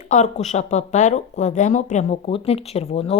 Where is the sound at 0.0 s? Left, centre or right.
Left.